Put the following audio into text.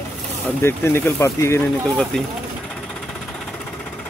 अब देखते हैं निकल पाती है कि नहीं निकल पाती।